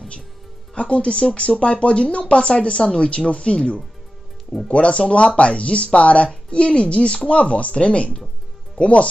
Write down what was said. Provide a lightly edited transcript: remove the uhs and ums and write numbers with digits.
Aconteceu que seu pai pode não passar dessa noite, meu filho. O coração do rapaz dispara e ele diz com a voz tremendo: Como